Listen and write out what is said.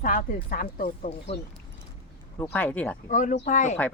สาวถืกสามตัวตรงพุ่น ลูกไผ่ติล่ะ โอ้ ลูกไผ่ ลูกไผ่